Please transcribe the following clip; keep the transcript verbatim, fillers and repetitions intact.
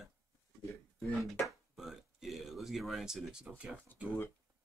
Yeah, you feel me? But yeah, let's get right into this. No cap. Do it.